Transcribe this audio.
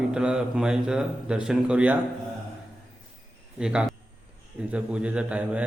विठ्ठल रखुमाईचं दर्शन करूया. एका यांचा पूजेचा टाईम आहे.